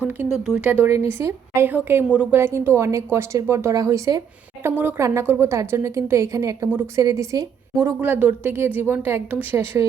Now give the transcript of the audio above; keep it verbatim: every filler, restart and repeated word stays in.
এখন কিন্তু দুইটা ধরে নিছি। যাই হোক, এই মুরগগুলা কিন্তু অনেক কষ্টের পর ধরা হয়েছে। একটা মুরগ রান্না করব, তার জন্য কিন্তু এখানে একটা মুরগ ছেড়ে দিছি। মুরগগুলা ধরতে গিয়ে জীবনটা একদম শেষ হয়ে।